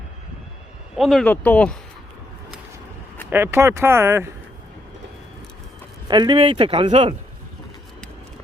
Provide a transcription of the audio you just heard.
오늘도 또 FR8 엘리베이터 간선.